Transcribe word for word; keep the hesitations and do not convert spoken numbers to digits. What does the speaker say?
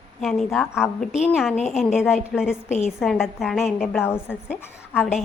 ഞാനിതാ അവിടെയും ഞാൻ എന്റേതായിട്ടുള്ളൊരു സ്പേസ് കണ്ടെത്തുകയാണ്. എന്റെ ബ്ലൗസസ് അവിടെ.